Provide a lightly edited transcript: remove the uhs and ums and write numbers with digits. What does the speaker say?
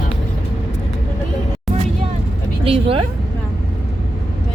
River?